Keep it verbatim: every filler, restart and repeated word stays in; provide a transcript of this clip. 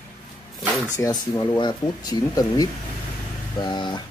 Cấu hình xe Shimano Altus chín tầng lít và.